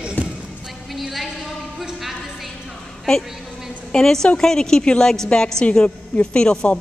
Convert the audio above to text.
Like when your legs go up, you push at the same time. That's where your momentum. And it's okay to keep your legs back so your feet will fall.